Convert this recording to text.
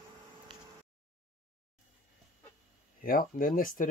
Ja, det neste.